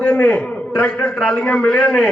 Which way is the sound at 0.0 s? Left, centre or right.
Left.